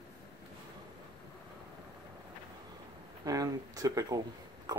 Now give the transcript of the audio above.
And typical.